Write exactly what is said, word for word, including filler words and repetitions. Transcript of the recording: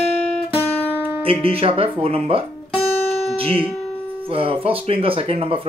एक D sharp है four number, G first string का second number.